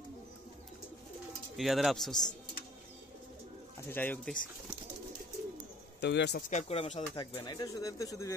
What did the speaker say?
রিয়াদের আফসোস। আচ্ছা যাই হোক, দেখছি। তো ভিউয়ার সাবস্ক্রাইব করে আমার সাথে থাকবেন। এটা শুধু।